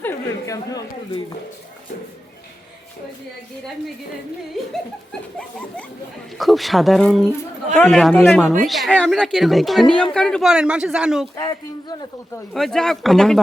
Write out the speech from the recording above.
খুব সাধারণ গ্রামের মানুষ। আমরা কিরকম দেখেন। নিয়ম কানুন বলেন, মানুষ জানুক। ওই যা। আমার।